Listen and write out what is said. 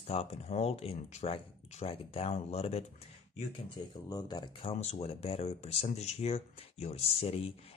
Stop and hold and drag it down a little bit. You can take a look that it comes with a battery percentage here, your city.